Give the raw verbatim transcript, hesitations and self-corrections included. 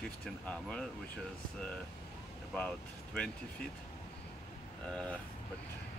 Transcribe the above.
fifteen armor, which is uh, about twenty feet, uh, but.